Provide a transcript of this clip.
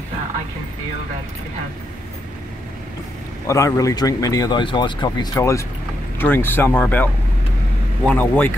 I can feel that it has. I don't really drink many of those iced coffees, fellas. During summer, about one a week.